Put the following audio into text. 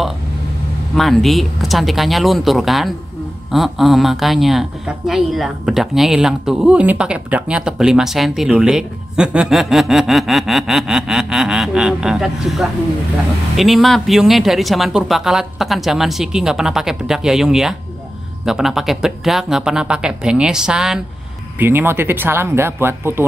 Mandi kecantikannya luntur kan? Makanya. Bedaknya hilang. Bedaknya hilang tuh. Ini pakai bedaknya tebel 5 cm lulik. Punya bedak juga enggak. Ini mah biungnya dari zaman purbakala tekan zaman siki nggak pernah pakai bedak ya Yung ya? Nggak pernah pakai bedak, nggak pernah pakai bengesan. Biungnya mau titip salam nggak buat putu?